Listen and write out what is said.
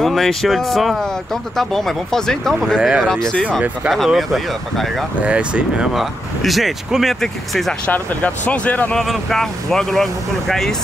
Não encheu de som? Então tá bom, mas vamos fazer então, pra ver melhorar pra você, ó. Vai ficar louco. Aí, ó, pra carregar. É, isso aí mesmo, ó. E, gente, comenta aí o que vocês acharam, tá ligado? Sonzeira nova no carro. Logo, logo vou colocar esse.